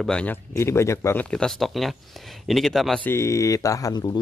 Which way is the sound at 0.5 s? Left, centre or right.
Left.